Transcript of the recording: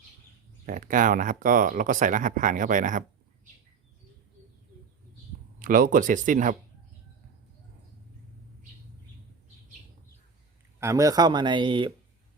89 นะครับ ก็เราก็ใส่รหัสผ่านเข้าไปนะครับ แล้วก็กดเสร็จสิ้นครับ เมื่อเข้ามาใน